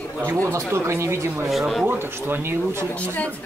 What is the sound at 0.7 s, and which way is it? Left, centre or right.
Speech, right.